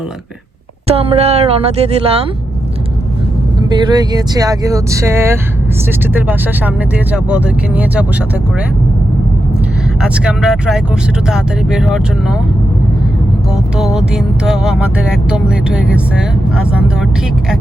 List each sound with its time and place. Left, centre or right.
0.9 s speech: centre
3.7 s speech: centre
6.1 s music: centre
10.0 s music: centre
13.7 s music: centre